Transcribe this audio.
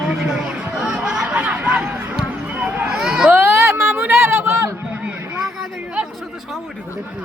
ও মামুনের বল।